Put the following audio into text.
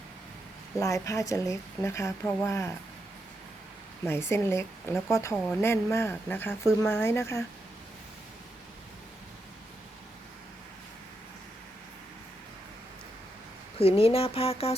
ลายผ้าจะเล็กนะคะ เพราะว่า ไหมเส้นเล็กแล้วก็ทอแน่นมากนะคะ ฟืมไม้นะคะ ผืนนี้หน้าผ้า